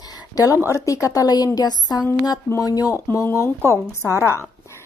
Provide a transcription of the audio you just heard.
Dalam erti kata lain, dia sangat mengongkong Sarah.